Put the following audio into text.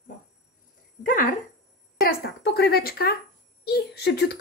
O. Gar. Teraz tak, pokryweczka i szybciutko.